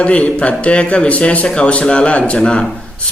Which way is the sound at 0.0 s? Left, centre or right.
Left.